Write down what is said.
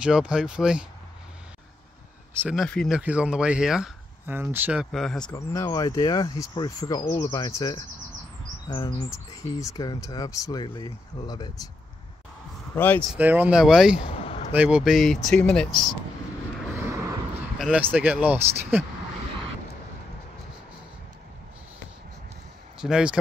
Job, hopefully. So Nephew Nook is on the way here, and Sherpa has got no idea. He's probably forgot all about it, and he's going to absolutely love it. Right, they're on their way. They will be 2 minutes, unless they get lost. Do you know who's coming?